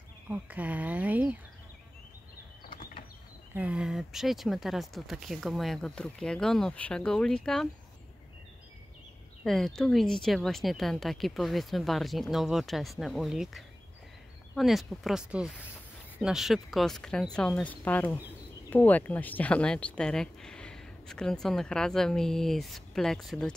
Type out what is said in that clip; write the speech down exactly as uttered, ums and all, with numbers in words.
Okej. Okay. Przejdźmy teraz do takiego mojego drugiego, nowszego ulika. Tu widzicie właśnie ten taki, powiedzmy, bardziej nowoczesny ulik. On jest po prostu na szybko skręcony z paru półek na ścianę, czterech, skręconych razem i z pleksy.